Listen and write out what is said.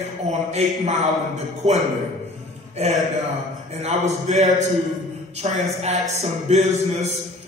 On 8 Mile in Dequindre. And I was there to transact some business.